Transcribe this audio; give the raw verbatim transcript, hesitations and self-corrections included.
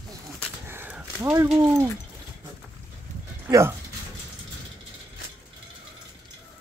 아이고. 야.